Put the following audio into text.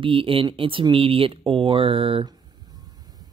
Be in intermediate or.